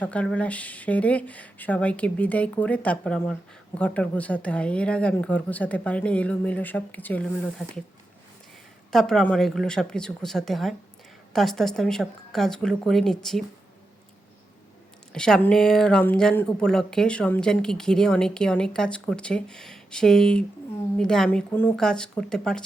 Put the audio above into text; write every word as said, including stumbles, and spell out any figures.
সকালবেলা সেরে সবাইকে বিদায় করে তারপর আমার ঘরটার গোছাতে হয়। এর আগে আমি ঘর গোছাতে পারি না, এলোমেলো সব কিছু এলোমেলো থাকে। তারপর আমার এগুলো সব কিছু গোছাতে হয়। তো আস্তে আস্তে আমি সব কাজগুলো করে নিচ্ছি। সামনে রমজান উপলক্ষে রমজানকে ঘিরে অনেকে অনেক কাজ করছে, সেই বিধে আমি কোনো কাজ করতে পারছি।